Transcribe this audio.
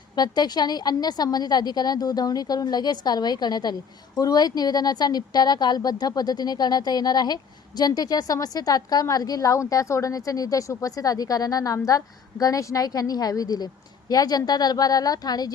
प्रत्यक्ष आणि अन्य संबंधित अधिकाऱ्यांना दूरध्वनी करून लगेच कारवाई करण्यात आली. उर्वरित निवेदनाचा निपटारा कालबद्ध पद्धतीने करण्यात येणार आहे. जनतेच्या समस्या तात्काळ मार्गी लावून त्या सोडवण्याचे निर्देश उपस्थित अधिकाऱ्यांना नामदार गणेश नाईक यांनी यावेळी दिले. या जनता दरबाराला ठाणे.